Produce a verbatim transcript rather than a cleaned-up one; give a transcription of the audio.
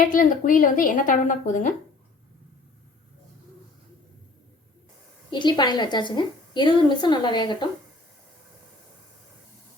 பிளேட்டில் இந்த குழியில் வந்து எண்ணெய் தடவுனா போதுங்க. இட்லி பானையில் வச்சாச்சுங்க. இருபது நிமிஷம் நல்லா வேகட்டும்.